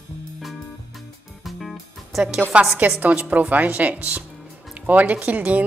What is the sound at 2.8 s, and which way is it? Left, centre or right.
A woman's voice, right.